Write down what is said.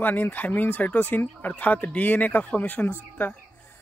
Guanine, thymine, cytosine, अर्थात DNA का formation हो सकता है।